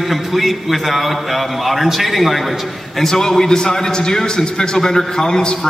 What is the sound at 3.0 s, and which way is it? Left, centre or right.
A man's voice, centre.